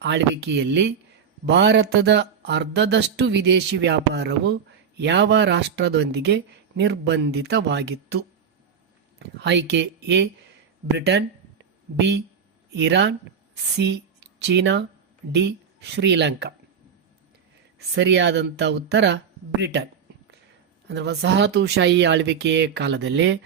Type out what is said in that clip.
ಆಳ್ವಿಕೆಯಲ್ಲಿ ಭಾರತದ ಅರ್ಧದಷ್ಟು ವಿದೇಶಿ ವ್ಯಾಪಾರವು ಯಾವ ರಾಷ್ಟ್ರದೊಂದಿಗೆ ನಿರ್ಬಂಧಿತವಾಗಿತ್ತು? ಆಯ್ಕೆ A Britain, B Iran, C China, D Sri Lanka. ಸರಿಯಾದಂಥ ಉತ್ತರ ಬ್ರಿಟನ್. ಅಂದರೆ ವಸಾಹತುಶಾಹಿ ಆಳ್ವಿಕೆಯ ಕಾಲದಲ್ಲಿ.